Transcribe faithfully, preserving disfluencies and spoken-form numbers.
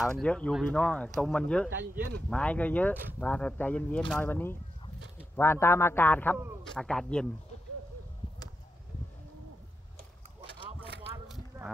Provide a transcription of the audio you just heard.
มันเยอะอยู่พี่น้องตมมันเยอะ ใจเย็น ไม้ก็เยอะวานแบบใจเย็นๆหน่อยวันนี้ วานตามอากาศครับ อากาศเย็น